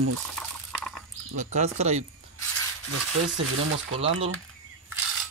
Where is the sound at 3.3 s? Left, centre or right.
Right.